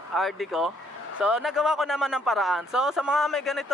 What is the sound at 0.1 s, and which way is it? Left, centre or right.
Speech, centre.